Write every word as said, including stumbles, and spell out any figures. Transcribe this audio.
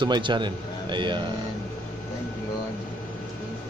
To my channel. Ayan. Thank you, Lord.